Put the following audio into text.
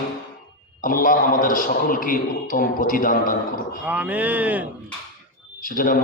আল্লাহ আমাদের সকলকে উত্তম প্রতিদান দান করুন। আমিন। সেজন্য।